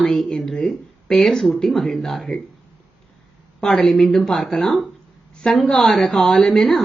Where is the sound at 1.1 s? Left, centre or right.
Centre.